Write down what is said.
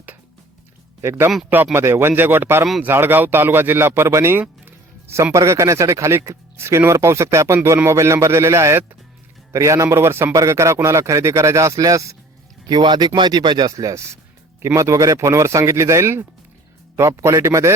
एकदम टॉपमध्ये. वंजे goat farm, Zadgaon, तालुका जिल्हा परभणी. संपर्क करण्यासाठी खाली स्क्रीनवर पाहू शकता आपण, दोन मोबाईल नंबर दिलेले आहेत. तर या नंबरवर संपर्क करा कुणाला खरेदी करायचा असल्यास किंवा अधिक माहिती पाहिजे असल्यास. किंमत वगैरे फोनवर सांगितली जाईल. टॉप क्वालिटीमध्ये.